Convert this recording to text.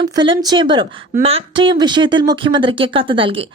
Film ചേംബറും മാക്ടയും വിഷയത്തിൽ മുഖ്യമന്ത്രിക്ക് കത്ത് നൽകി.